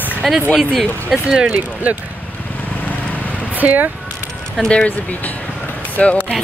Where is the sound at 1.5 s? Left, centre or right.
Right.